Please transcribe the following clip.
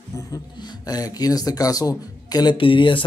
Aquí en este caso, ¿qué le pedirías?